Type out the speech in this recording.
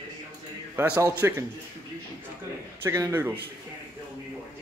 That's all chicken. Chicken and noodles.